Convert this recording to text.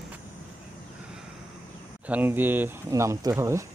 এখান দিয়ে নামতে হবে।